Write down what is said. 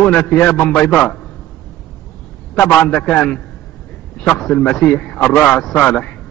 ثيابا بيضاء. طبعا ده كان شخص المسيح الراعي الصالح.